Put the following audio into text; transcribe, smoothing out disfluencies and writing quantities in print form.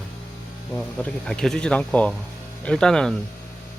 뭐 그렇게 가르쳐 주지도 않고 일단은.